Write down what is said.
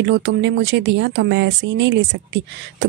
लो तुमने मुझे दिया तो मैं ऐसे ही नहीं ले सकती। तो।